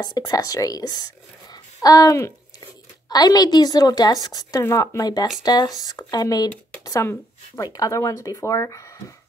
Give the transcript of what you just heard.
Accessories. I made these little desks. They're not my best desk. I made some like other ones before.